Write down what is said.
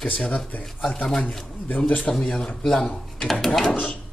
Que se adapte al tamaño de un destornillador plano que tengamos.